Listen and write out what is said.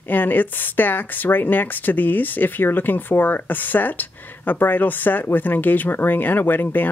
And it stacks right next to these if you're looking for a set, a bridal set with an engagement ring and a wedding band.